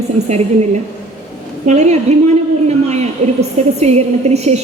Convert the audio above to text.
സംസാരിക്കുന്നില്ല. വളരെ അഭിമാനപൂർണമായ ഒരു പുസ്തക സ്വീകരണത്തിന് ശേഷം.